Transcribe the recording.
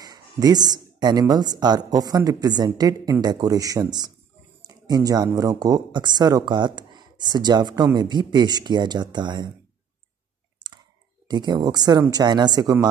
This animals are often represented in decorations. इन जानवरों को अक्सर औकात सजावटों में भी पेश किया जाता है। ठीक है, वो अक्सर हम चाइना से कोई।